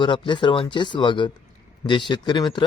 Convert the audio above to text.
आपले सर्वांचे स्वागत. जे शेतकरी मित्र.